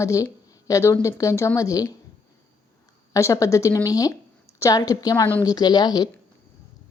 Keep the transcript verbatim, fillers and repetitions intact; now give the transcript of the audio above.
मध्ये या दोन ठिपक्यांच्या मध्ये अशा पद्धतीने मी हे चार ठिपके मांडून घेतलेले आहेत.